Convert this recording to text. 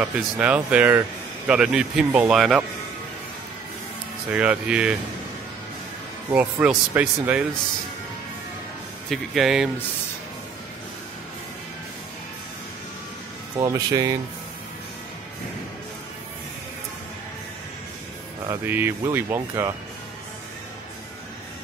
Up is now. They've got a new pinball lineup. So you got here Raw Thrill Space Invaders, ticket games, claw machine, the Willy Wonka.